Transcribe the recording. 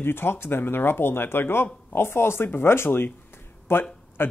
You talk to them and they're up all night. They're like, oh, I'll fall asleep eventually. But a